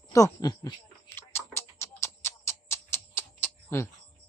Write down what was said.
To.